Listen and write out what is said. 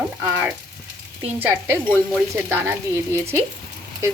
আর 3-4টে গোলমরিচের দানা দিয়ে দিয়েছি।